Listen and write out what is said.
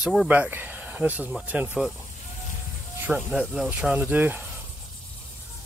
So we're back. This is my 10-foot shrimp net that I was trying to do.